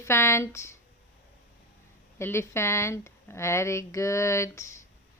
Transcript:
Elephant, elephant, very good.